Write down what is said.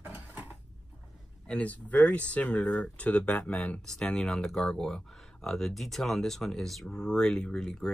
And it's very similar to the Batman standing on the gargoyle. The detail on this one is really, really great.